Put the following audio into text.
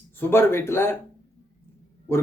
சுபர் வீட்டில் ஒரு